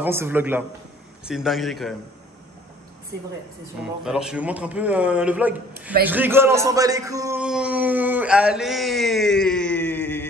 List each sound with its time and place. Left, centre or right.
0.0 s a man's voice: centre
3.8 s a man's voice: centre